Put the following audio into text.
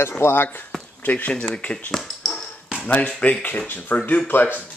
Block takes you into the kitchen. Nice big kitchen. For a duplex, it's